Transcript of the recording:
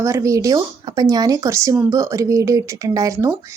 Our video. അപ്പം ഞാൻ കുറച്ച് മുമ്പ് ഒരു വീഡിയോ ഇട്ടിട്ടുണ്ടായിരുന്നു.